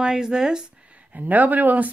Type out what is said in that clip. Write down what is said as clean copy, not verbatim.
This, and nobody will.